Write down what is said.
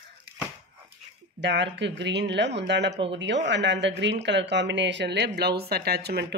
Torque க்ரீனில் முந்தான பகுதியும் அண்ட் அந்த க்ரீன் கலர் காம்பினேஷன்லேயே ப்ளவுஸ் அட்டாச்மெண்ட்டும்.